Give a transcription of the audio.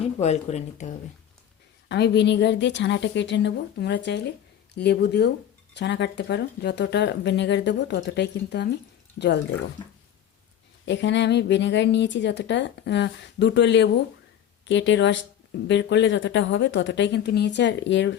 Minute boil করে নিতে হবে। আমি ভিনেগার দিয়ে ছানাটা কেটে নেব। তোমরা চাইলে লেবু দিয়েও ছানা কাটতে পারো। যতটা ভিনেগার দেবো ততটাই কিন্তু আমি জল দেব। এখানে আমি ভিনেগার নিয়েছি যতটা, দুটো লেবু কেটে রস বের করলে যতটা হবে ততটাই কিন্তু নিয়েছি। আর এর